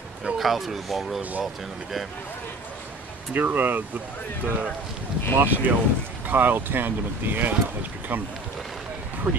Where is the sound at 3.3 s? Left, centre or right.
Right.